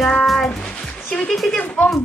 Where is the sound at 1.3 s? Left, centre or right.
Centre.